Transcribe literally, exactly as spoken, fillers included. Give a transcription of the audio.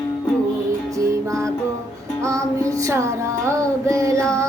ঘুরছি মাগো আমি সারা বেলা।